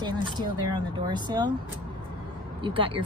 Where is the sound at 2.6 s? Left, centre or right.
Centre.